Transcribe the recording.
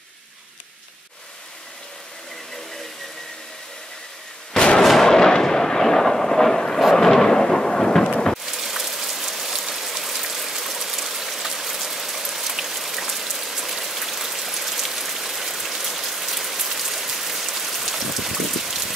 (no speech)